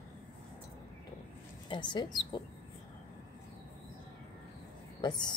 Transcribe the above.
तो ऐसे इसको बस।